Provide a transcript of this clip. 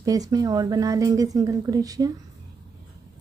Space में और बना लेंगे सिंगल क्रोशिया।